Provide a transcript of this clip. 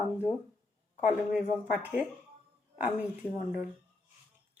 ছন্দ, কলমে এবং পাঠে আমি ইতি মণ্ডল।